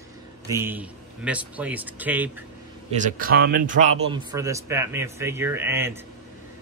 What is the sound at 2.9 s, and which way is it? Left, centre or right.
Speech, right.